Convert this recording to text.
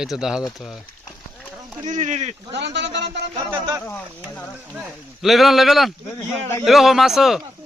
এই তো দেহা যার তো। লই ফেলান, লই ফেলান। ইবা হো মাছ।